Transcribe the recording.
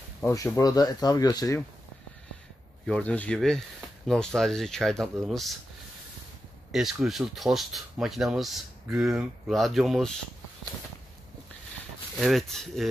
Al şu burada etrafı göstereyim. Gördüğünüz gibi nostalji çaydanlığımız, eski usul tost makinamız, güğüm, radyomuz. Evet.